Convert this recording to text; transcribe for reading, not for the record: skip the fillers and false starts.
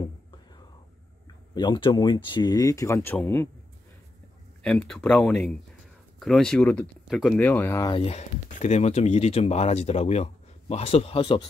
0.5인치 기관총 M2 브라우닝 그런 식으로 될 건데요. 야, 예. 그렇게 되면 좀 일이 좀 많아지더라고요. 뭐 할 수 없어.